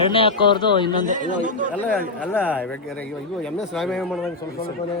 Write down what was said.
ಎರಡನೇ ಅಕ್ಕವ್ರದ್ದು ಇನ್ನೊಂದು. ಎಲ್ಲ ಎಲ್ಲ ಇದು MS Ramaiah ಮಾಡ್ದಂಗೆ ಸ್ವಲ್ಪ ಸ್ವಲ್ಪನೇ.